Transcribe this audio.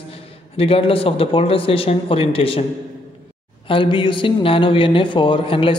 regardless of the polarization orientation. I'll be using NanoVNA for analyzing